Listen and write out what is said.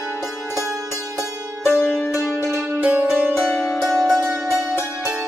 (no speech)